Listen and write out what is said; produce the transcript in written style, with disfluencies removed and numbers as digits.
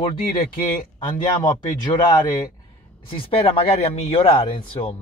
Vuol dire che andiamo a peggiorare, si spera magari a migliorare, insomma.